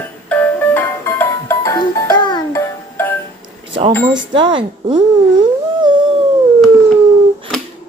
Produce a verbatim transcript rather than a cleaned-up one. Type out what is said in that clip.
It's done. It's almost done. Ooh.